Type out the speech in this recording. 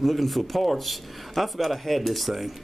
Looking for parts, I forgot I had this thing.